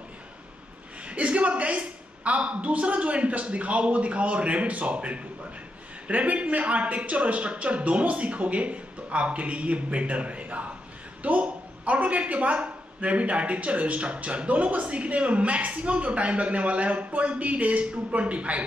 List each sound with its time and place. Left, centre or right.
1.0 s a woman's voice: right